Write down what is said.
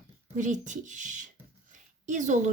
British. Is olur.